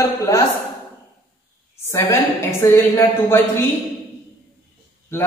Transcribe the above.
Plus 7, x की जगह लिखना है 2/3।